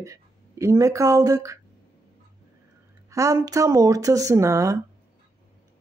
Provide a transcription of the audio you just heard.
İlmek aldık. Hem tam ortasına.